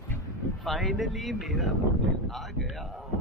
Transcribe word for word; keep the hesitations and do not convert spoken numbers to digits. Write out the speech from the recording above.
Finally मेरा mobile आ गया।